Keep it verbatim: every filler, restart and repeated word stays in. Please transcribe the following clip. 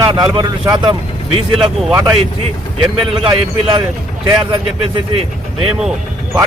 నలభై రెండు శాతం బీసీలకు వాటా ఇచ్చి ఎమ్మెల్యేలుగా, ఎంపీలుగా చేయాలని చెప్పేసి మేము.